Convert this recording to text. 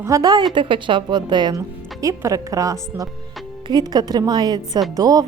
Вгадаєте хоча б один. І прекрасно. Квітка тримається довго.